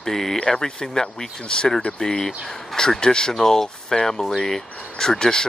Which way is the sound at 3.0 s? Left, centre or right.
Left.